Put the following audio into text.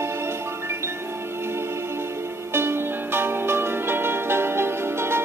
(no speech)